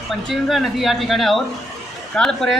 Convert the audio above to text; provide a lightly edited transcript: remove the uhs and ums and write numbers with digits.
पंचगंगा नदी या ठिकाणी आहोत. कालपर्यंत.